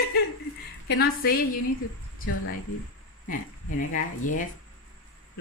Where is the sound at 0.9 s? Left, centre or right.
Left.